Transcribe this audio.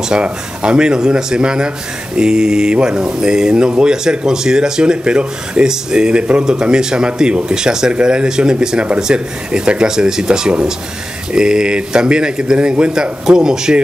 A menos de una semana y bueno, no voy a hacer consideraciones, pero es de pronto también llamativo que ya cerca de la elección empiecen a aparecer esta clase de situaciones. También hay que tener en cuenta cómo llega.